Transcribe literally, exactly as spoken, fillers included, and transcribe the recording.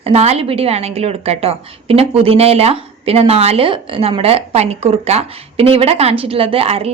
നാല് പിടി വേണമെങ്കിലും എടുക്കാം കേട്ടോ. പിന്നെ പുതിനയില, പിന്നെ നാല് നമ്മുടെ പനിക്കുറുക്ക. പിന്നെ ഇവിടെ കാണിച്ചിട്ടുള്ളത് അര.